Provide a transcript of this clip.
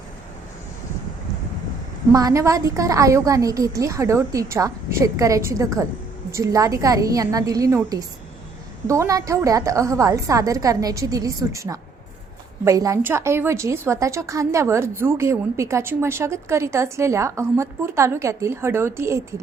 मानवाधिकार आयोगाने घेतली हडोळतीच्या शेतकऱ्याची दखल, जिल्हाधिकारी यांना दिली नोटीस. 2 आठवड्यात अहवाल सादर करण्याची दिली सूचना. बैलांच्या ऐवजी स्वतःच्या खांद्यावर जू घेऊन पिकाची मशागत करीत असलेल्या अहमदपूर तालुक्यातील हडोळती येथील.